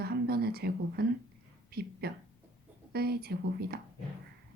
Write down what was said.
한 변의 제곱은 빗변의 제곱이다.